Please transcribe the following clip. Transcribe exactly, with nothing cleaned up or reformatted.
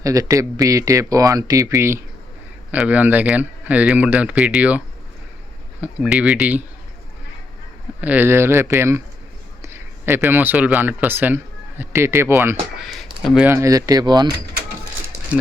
এই যে tape B, tape one, T P। এবং দেখেন, remote video, DVD, এই যে হলো এফএম, এফএমও চলবে hundred percent. Tape one, এই যে টেপ ওয়ান।